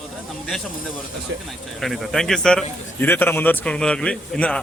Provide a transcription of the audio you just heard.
ನಮ್ಮ ದೇಶ ಮುಂದೆ ಬರುತ್ತೆ ಅನ್ನೋದಕ್ಕೆ ನಾನು ಇಷ್ಟ. ಖಂಡಿತ, thank you sir. ಇದೇ ಥರ ಮುಂದುವರ್ಸ್ಕೊಂಡು ಹೋಗ್ಲಿ ಇನ್ನು.